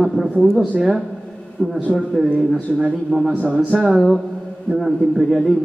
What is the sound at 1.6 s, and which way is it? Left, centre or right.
Speech, centre.